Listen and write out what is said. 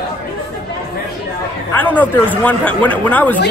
I don't know if there was one when I was